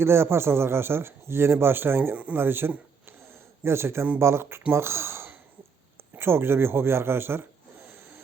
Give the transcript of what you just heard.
Yaparsanız arkadaşlar, yeni başlayanlar için gerçekten balık tutmak çok güzel bir hobi arkadaşlar.